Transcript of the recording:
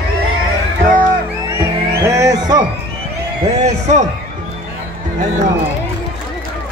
Eso, eso. Bueno.